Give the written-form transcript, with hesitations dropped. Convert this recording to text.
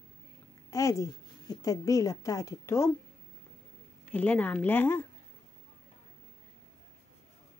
ادي التتبيله بتاعه التوم اللي أنا عاملاها.